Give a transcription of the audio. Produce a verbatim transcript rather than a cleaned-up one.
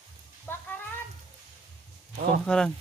Kebakaran. Kebakaran.